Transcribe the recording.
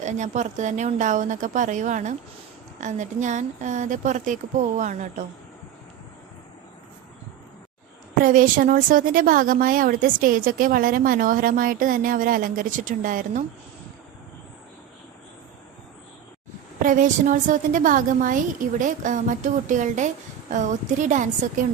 ഞാൻ പുറത്ത് തന്നെ ഉണ്ടാവുമെന്നൊക്കെ പറയുവാണ്. എന്നിട്ട് ഞാൻ അത് പുറത്തേക്ക് പോവുകയാണ് കേട്ടോ. പ്രവേശനോത്സവത്തിന്റെ ഭാഗമായി അവിടുത്തെ സ്റ്റേജൊക്കെ വളരെ മനോഹരമായിട്ട് തന്നെ അവർ അലങ്കരിച്ചിട്ടുണ്ടായിരുന്നു. പ്രവേശനോത്സവത്തിന്റെ ഭാഗമായി ഇവിടെ മറ്റു കുട്ടികളുടെ ഒത്തിരി ഡാൻസൊക്കെ.